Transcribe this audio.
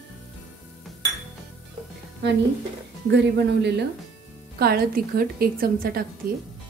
आणि घरी बनवलेलं काळं तिखट 1 चमचा टाकते.